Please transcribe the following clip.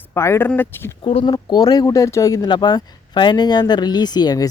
സ്പൈഡറിന്റെ cheat code എന്ന് കുറേ കൂട്ടുകാർ ചോദിക്കുന്നില്ല. അപ്പോൾ ഫൈനൽ ഞാൻ റിലീസ് ചെയ്യാം ഗൈസ്.